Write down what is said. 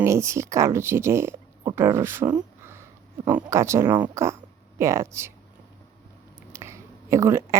নিয়েছি কালো জিরে, গোটা রসুন এবং কাঁচা লঙ্কা, পেঁয়াজ। এগুলো।